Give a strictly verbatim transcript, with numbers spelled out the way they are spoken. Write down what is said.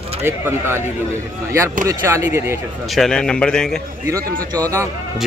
एक पैंतालीस दे दे यार, पूरे चालीस दे दे। चलें, नंबर देंगे? जीरो तीन सौ चौदह।